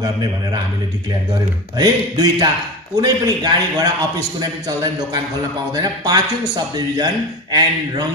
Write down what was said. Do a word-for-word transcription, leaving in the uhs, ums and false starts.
गर्ने भनेर हामीले डिक्लेयर गर्यौँ है। दुईटा कुनै पनि गाडी घोडा, अफिस कुनै पनि चल्दैन, दोकान खोल्न पाउँदैन। Pakyong sub division and.